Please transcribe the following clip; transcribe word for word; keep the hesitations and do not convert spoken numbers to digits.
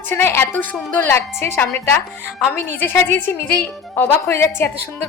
না, এত সুন্দর লাগছে সামনেটা। আমি নিজে সাজিয়েছি, নিজেই অবাক হয়ে যাচ্ছি এত সুন্দর।